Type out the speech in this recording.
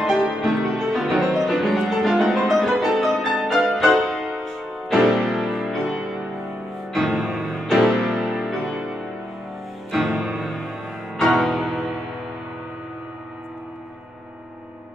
(no speech)